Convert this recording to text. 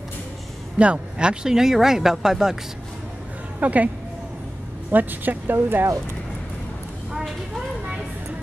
No, actually, no, you're right. About $5. Okay. Let's check those out.